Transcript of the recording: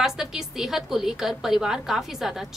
श्रीवास्तव की सेहत को लेकर परिवार काफी ज्यादा।